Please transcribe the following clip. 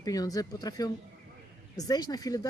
Pieniądze potrafią zejść na chwilę.